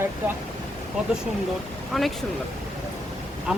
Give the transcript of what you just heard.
একটা কত সুন্দর, অনেক সুন্দর।